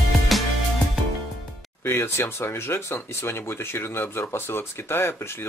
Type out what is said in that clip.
Привет всем, с вами Жексон, и сегодня будет очередной обзор посылок с Китая. Пришли